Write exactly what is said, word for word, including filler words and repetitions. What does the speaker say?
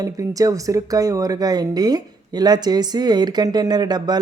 అనిపించే ఉసిరికాయ ఊరగాయ అండి. ఇలా చేసి ఎయిర్ కంటైనర్ డబ్బా.